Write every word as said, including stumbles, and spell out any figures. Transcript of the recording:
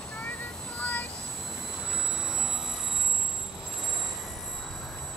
Starter push.